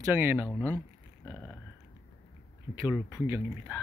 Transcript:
장에 나오는 겨울 풍경입니다.